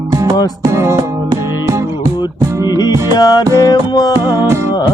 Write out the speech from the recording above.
মস্তলে উঠিয়া রে মা।